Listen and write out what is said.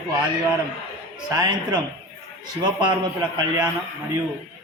ఆదివారం సాయంత్రం శివపార్వతుల కళ్యాణం మరియు